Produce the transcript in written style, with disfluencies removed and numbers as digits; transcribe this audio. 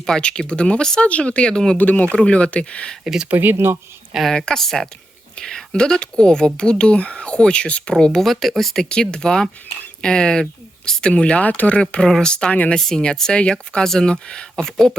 Пачки будемо висаджувати, я думаю, будемо округлювати відповідно касет. Додатково хочу спробувати ось такі два стимулятори проростання насіння. Це, як вказано в описі.